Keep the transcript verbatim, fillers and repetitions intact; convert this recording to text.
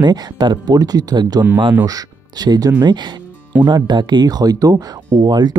তার পরিচিত একজন মানুষ, সেই জন্যই ওনার ডাকেই হয়তো ওয়ালটন।